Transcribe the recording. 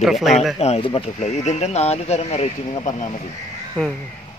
ആ, ഇത് ബട്ടർഫ്ലൈ. ഇതിന്റെ 4 തരം വെറൈറ്റി നിങ്ങൾ പറഞ്ഞാൽ മതി.